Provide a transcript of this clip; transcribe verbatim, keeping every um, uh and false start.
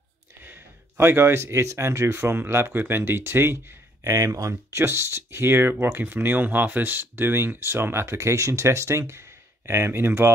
Hi guys, it's Andrew from Labquip N D T. Um, I'm just here working from the home office doing some application testing. Um, it involves